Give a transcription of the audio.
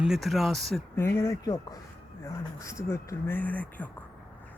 Milleti rahatsız etmeye gerek yok. Yani ıslık öttürmeye gerek yok.